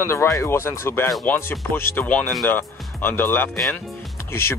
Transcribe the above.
On the right, it wasn't too bad. Once you push the one on the left end, you should